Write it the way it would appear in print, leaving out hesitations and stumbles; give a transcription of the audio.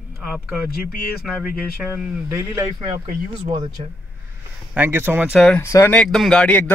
आपका GPS navigation, daily life में आपका यूज़ बहुत अच्छा है। Thank you so much sir. Sir ने एकदम गाड़ी एकदम।